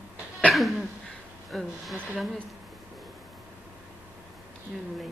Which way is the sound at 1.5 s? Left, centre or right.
Centre.